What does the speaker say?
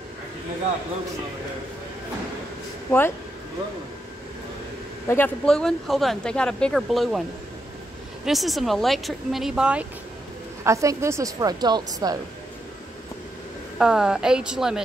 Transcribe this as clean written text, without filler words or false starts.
They got a blue one over here. What? Blue one. They got the blue one? Hold on. They got a bigger blue one. This is an electric mini bike. I think this is for adults, though. Age limit.